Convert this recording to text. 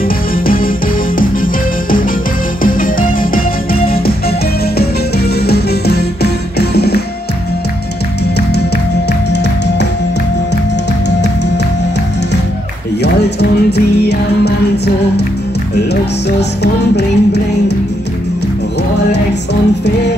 Gold un Diamante, Luxus un Bling Bling, Rolex un Ferrari.